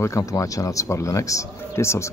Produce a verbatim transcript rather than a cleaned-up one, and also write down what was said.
Welcome to my channel Super Linux. Please subscribe.